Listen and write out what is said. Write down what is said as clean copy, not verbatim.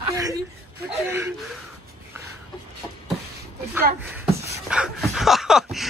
Put down.